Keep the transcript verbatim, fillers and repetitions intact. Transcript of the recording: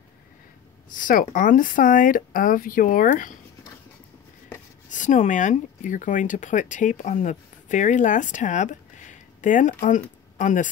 So on the side of your snowman, you're going to put tape on the very last tab. Then on, on the